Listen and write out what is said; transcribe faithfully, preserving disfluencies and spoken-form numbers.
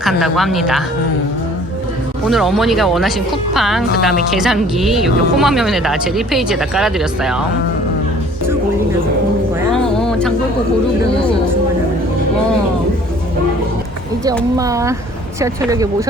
한다고 합니다. 오늘 어머니가 원하신 쿠팡, 그 다음에 계산기 여기 호마면에다 제 일 페이지에다 깔아드렸어요. 쭉 올리면서 보는 거야? 어, 어, 장볼거 고르고. 그러면서 주문하면 어. 이제 엄마 지하철역에 모셔.